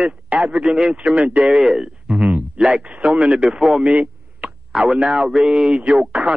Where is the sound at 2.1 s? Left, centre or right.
Right.